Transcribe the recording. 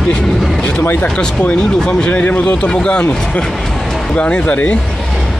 Že to mají takhle spojený, doufám, že nejdeme do toho tobogánu. Tobogán je tady.